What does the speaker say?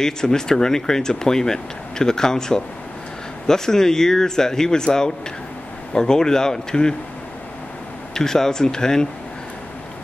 Dates of Mr. Running Crane's appointment to the council. Thus, in the years that he was out or voted out in 2010,